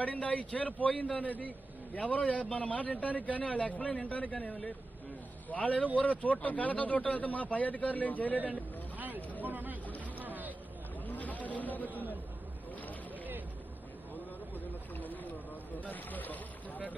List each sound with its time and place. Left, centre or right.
0.0 s a man's voice: left
8.5 s vehicle: right
9.4 s hubbub: right
10.1 s vehicle: right
11.1 s a sound: left
11.9 s chatter: right
14.5 s a sound: left
15.7 s boat: left